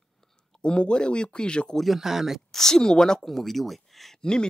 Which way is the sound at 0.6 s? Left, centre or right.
Left.